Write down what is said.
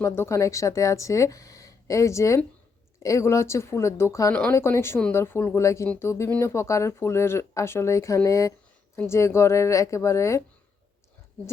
দোকান একসাথে আছে। এই যে এগুলো হচ্ছে ফুলের দোকান, অনেক অনেক সুন্দর ফুলগুলা কিন্তু, বিভিন্ন প্রকারের ফুলের আসলে এখানে যে ঘরের একেবারে।